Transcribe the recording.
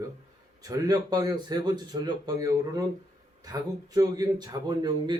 전략 방향, 세 번째 전략 방향으로는 다국적인 자본력 및